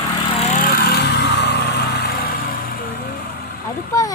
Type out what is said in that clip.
Ada.